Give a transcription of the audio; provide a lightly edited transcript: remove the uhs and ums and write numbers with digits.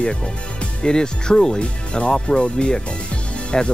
Vehicle. It is truly an off-road vehicle. As a